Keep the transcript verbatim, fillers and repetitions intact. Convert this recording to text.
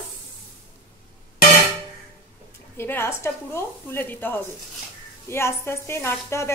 এবার আঁচটা পুরো তুলে দিতে হবে, দিয়ে আস্তে আস্তে নাড়তে হবে।